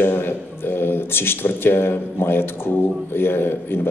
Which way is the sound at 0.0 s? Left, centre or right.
Left.